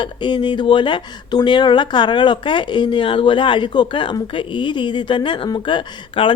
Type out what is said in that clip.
ഇനി ഇതുപോലെ തുണിയിലുള്ള കറകളൊക്കെ ഇനി അതുപോലെ അഴുക്കൊക്കെ നമുക്ക് ഈ രീതിയിൽ തന്നെ നമുക്ക്.